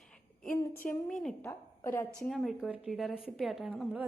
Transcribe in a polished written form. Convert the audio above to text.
ഇന്ന് ചെമ്മീനിട്ട ഒരു അച്ചിങ്ങ മെഴുക്കുപുരട്ടിയുടെ റെസിപ്പി ആയിട്ടാണ് നമ്മൾ.